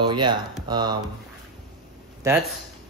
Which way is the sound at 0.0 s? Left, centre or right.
Centre.